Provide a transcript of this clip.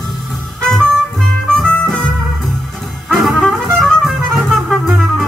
(no speech)